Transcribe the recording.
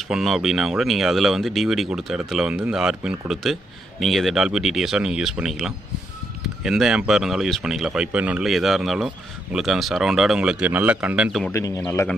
பண்ணோம் அப்படின்னா கூட நீங்கள் அதில் வந்து டிவிடி கொடுத்த இடத்துல வந்து இந்த ஆர்பின்னு கொடுத்து நீங்கள் இதை டால்பி டிடிஎஸாக நீங்கள் யூஸ் பண்ணிக்கலாம். எந்த ஆம்பாக இருந்தாலும் யூஸ் பண்ணிக்கலாம். 5.1 எதாக இருந்தாலும் உங்களுக்கு அந்த சரௌண்டோட உங்களுக்கு நல்ல கண்டென்ட்டு மட்டும் நீங்கள் நல்ல.